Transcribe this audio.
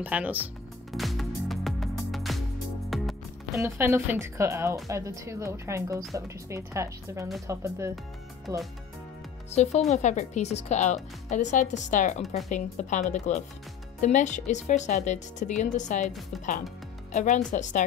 Panels. And the final thing to cut out are the two little triangles that will just be attached around the top of the glove. So for my fabric pieces cut out, I decided to start on prepping the palm of the glove. The mesh is first added to the underside of the palm, around that star.